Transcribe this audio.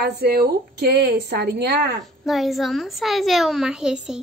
Fazer o quê, Sarinha? Nós vamos fazer uma receita.